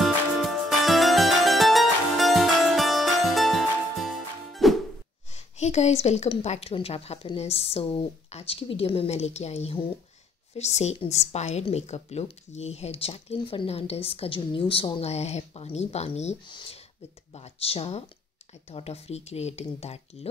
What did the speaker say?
Hey guys, welcome back to Unwrap Happiness. So आज की video में मैं लेके आई हूँ फिर से inspired makeup look. ये है जैकलिन फर्नांडिस का जो न्यू सॉन्ग आया है पानी पानी with Badshah. I thought of recreating that look.